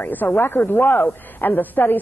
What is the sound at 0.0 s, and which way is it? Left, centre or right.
A woman's voice, left.